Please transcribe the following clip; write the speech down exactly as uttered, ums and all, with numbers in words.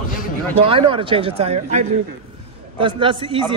No, I know how to change a tire. I do. That's that's the easiest.